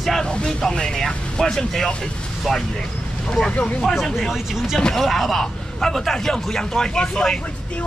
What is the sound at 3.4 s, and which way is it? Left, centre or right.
Speech, centre.